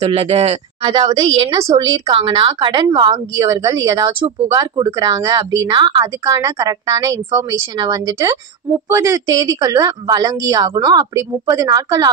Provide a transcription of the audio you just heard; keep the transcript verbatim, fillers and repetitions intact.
அதாவது என்ன சொல்லியிருக்காங்கன்னா, கடன் வாங்கியவர்கள் ஏதாச்சும் புகார் கொடுக்குறாங்க அப்படின்னா அதுக்கான கரெக்டான இன்ஃபர்மேஷனை வந்துட்டு முப்பது தேதிக்குள்ள வழங்கி ஆகணும். அப்படி முப்பது நாட்கள்.